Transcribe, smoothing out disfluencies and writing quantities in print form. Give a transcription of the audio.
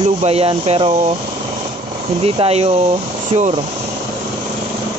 Lubayan, pero hindi tayo sure.